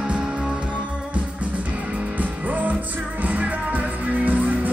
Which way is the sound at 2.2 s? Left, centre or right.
Right.